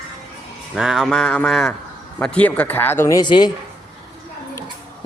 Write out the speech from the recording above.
นะเอามา เอามา มาเทียบกับขาตรงนี้สิ